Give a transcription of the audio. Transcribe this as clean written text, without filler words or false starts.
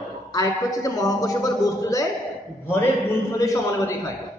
আর একটা হচ্ছে যে মহাকর্ষ বল বস্তুদ্বয়ের ভরের গুণফলের সমানুপাতিক হয়।